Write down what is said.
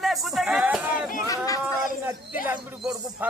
మారి నత్తి లంబిడి కొడుకు.